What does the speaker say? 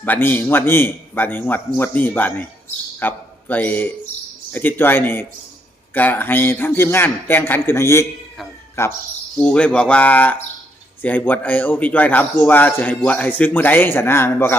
บัดนี้งวดนี้บัดนี้งวดนี้บัดนี้ครับไป อาทิตย์จ้อยนี่ ก็ให้ทางทีมงานแต่งขันขึ้นให้อีก ครับ ครับ ปู่ก็เลยบอกว่า สิให้บวชไอ้โอ้พี่จ้อยถามปู่ว่าสิให้บวชให้สึกมื้อใดจังซั่นนะแม่นบ่ครับ